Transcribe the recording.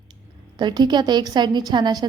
तर ठीक आहे, आता एक साईडनी छान अशा.